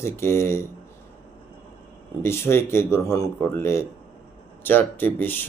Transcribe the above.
থেকে বিষয়কে গ্রহণ করলে চারটি বিষয়।